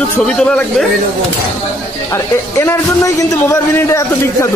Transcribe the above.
ছবি তোলা লাগবে। আর এনার জন্যই কিন্তু বোবার বিরিয়ানিটা এত বিখ্যাত।